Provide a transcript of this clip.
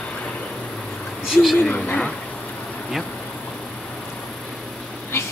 He's just hanging out. Yep.